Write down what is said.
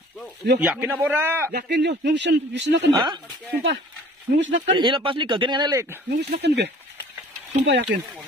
Yo. Yakin apa ora? Yakin yo, nyung wis neken. Hah? Sumpah. Nyung wis neken. Ini lepas lik gagen ngene lik. Nyung wis neken ge. Sumpah yakin.